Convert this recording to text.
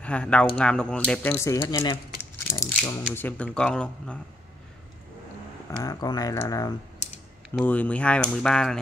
Ha, đầu ngàm còn đẹp đen xì hết nha anh em. Đây, cho mọi người xem từng con luôn đó. Đó, con này là 10, 12 và 13 này.